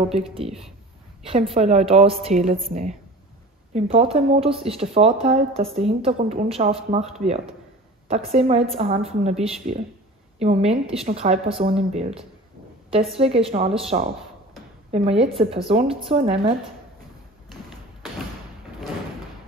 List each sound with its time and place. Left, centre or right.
0.4 s speech: centre
1.2 s speech: centre
12.9 s speech: centre